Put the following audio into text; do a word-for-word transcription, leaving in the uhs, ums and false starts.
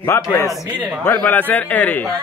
Va pues, vuelva a hacer Eri.